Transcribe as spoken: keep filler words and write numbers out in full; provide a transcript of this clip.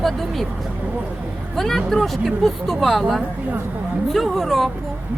Домівка. Вона трошки пустувала цього року.